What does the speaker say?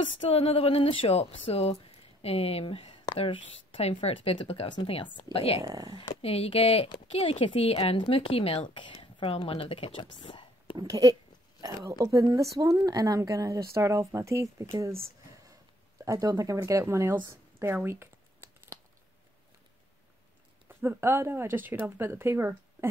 Still another one in the shop, so there's time for it to be a duplicate of something else. But yeah, you get Gaily Kitty and Mookie Milk from one of the ketchups. Okay, I will open this one and I'm gonna just start off my teeth because I don't think I'm gonna get out my nails. They are weak. Oh no, I just chewed off a bit of paper.